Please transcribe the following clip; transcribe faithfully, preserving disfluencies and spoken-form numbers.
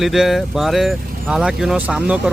લીધે ભારે હાલાકીનો સામનો કરવો.